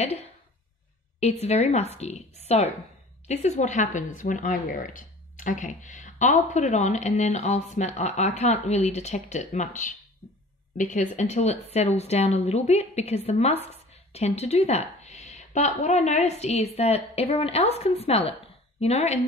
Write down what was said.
It's very musky. So this is what happens when I wear it. Okay, I'll put it on and then I'll smell. I can't really detect it much because until it settles down a little bit, because the musks tend to do that. But what I noticed is that everyone else can smell it, you know, and